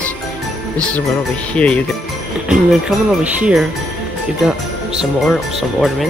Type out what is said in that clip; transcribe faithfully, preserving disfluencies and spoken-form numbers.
This is what over here you got. And then coming over here, you got some more some ornaments.